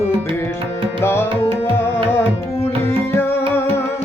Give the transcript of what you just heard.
বেশ দাও আকুলিয়া।